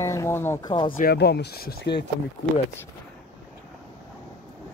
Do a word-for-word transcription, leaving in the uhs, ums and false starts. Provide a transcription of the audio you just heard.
Ono, kao zajebamo se sa skateom i kurac.